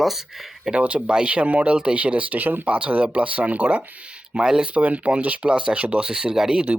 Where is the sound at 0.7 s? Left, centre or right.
Centre.